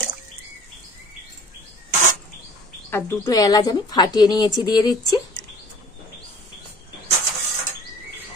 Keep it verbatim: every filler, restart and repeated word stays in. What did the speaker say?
আর দুটো এলাচ আমি ফাটিয়ে নিয়েছি, দিয়ে দিচ্ছি।